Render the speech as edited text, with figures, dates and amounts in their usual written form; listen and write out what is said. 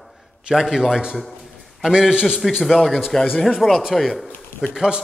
Jackie likes it. I mean, it just speaks of elegance, guys. And here's what I'll tell you. The